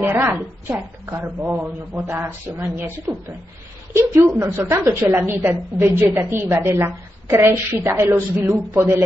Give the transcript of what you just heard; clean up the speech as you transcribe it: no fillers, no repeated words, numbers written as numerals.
Minerali, certo, carbonio, potassio, magnesio, tutto. In più non soltanto c'è la vita vegetativa della crescita e lo sviluppo delle